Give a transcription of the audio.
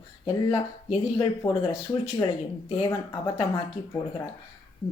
எல்லா எதிரிகள் போடுகிற சூழ்ச்சிகளையும் தேவன் அபத்தமாக்கி போடுகிறார்.